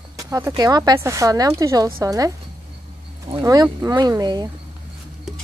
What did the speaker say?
Falta o quê? Uma peça só, né? Um tijolo só, né? Um e meio.